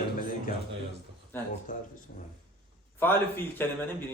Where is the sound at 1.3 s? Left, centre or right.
Centre.